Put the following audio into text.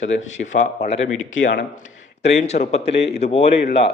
ഷിഫ വളരെ മിടുക്കിയാണ്. ഇത്രയും ചെറുപ്പത്തിൽ ഇതുപോലെയുള്ള